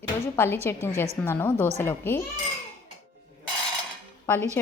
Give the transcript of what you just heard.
ఈరోజు పల్లి చట్నీ చేస్తున్నాను దోశలోకి. పల్లి.